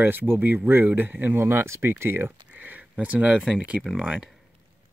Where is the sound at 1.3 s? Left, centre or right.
Right.